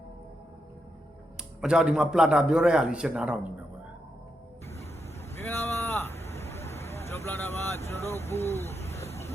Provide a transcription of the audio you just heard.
အကြောင်းဒီမှာပလာတာပြောရရလေးရှက်နားထောင်ကြည့်မယ်ကွာ။ မင်္ဂလာပါကျွန်တော်ပလာတာပါ။ကျွန်တော်တို့အခု